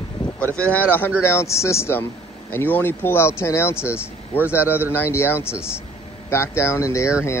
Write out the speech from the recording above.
But if it had a 100 ounce system and you only pull out 10 ounces, where's that other 90 ounces? Back down in the air handler.